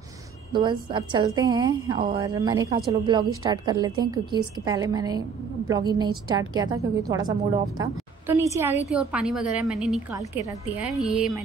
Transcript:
तो बस अब चलते हैं। और मैंने कहा चलो ब्लॉग स्टार्ट कर लेते हैं, क्योंकि इसके पहले मैंने ब्लॉग ही नहीं स्टार्ट किया था क्योंकि थोड़ा सा मूड ऑफ था। तो नीचे आ गई थी और पानी वगैरह मैंने निकाल के रख दिया है। ये मैंने।